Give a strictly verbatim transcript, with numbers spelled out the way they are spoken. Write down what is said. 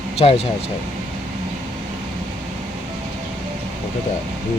ใช่ใช่ใช่ มันก็จะ